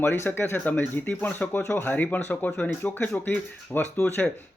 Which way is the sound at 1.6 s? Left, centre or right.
Left.